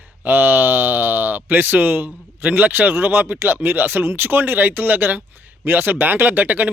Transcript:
Plus 2 లక్షల రుణమాఫీ ఇట్లా మీరు అసలు ఉంచుకోండి రైతుల దగ్గర. మీరు అసలు బ్యాంకులకు కట్టకండి.